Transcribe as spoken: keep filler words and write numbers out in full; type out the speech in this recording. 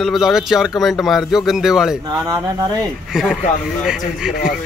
पे जाकर चार कमेंट मार दियो गंदे वाले। ना ना ना ना रे।